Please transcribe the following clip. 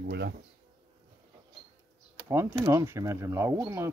Regulă. Continuăm și mergem la urmă.